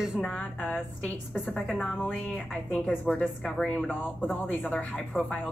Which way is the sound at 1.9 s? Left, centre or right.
Left.